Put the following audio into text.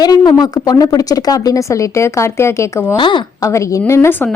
சேரன் மாமாவுக்கு பொண்ணு பிடிச்சிருக்கா அப்படின்னு சொல்லிட்டு கார்த்திகா கேட்கவும், அவர் என்னென்ன சொன்னார்.